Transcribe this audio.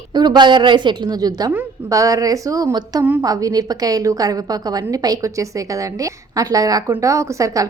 ఇప్పుడు బగారా రైస్ ఎట్లుందో చూద్దాం. బగారా రైస్ మొత్తం అవి మిరపకాయలు, కరివేపాకు అవన్నీ పైకి వచ్చేస్తాయి కదండి. అట్లా రాకుండా ఒకసారి.